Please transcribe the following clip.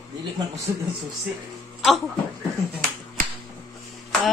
Dili man usod ng susi. Oh.